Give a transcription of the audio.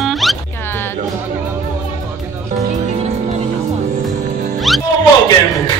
God. Welcome.